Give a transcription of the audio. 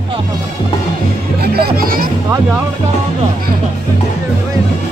ആ ഞാൻ.